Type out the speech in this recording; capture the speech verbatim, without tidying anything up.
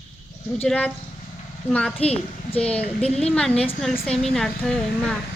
ગુજરાતમાંથી જે દિલ્હીમાં નેશનલ સેમિનાર થયો એમાં.